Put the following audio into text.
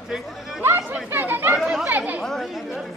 Ne küfrede, ne küfrede?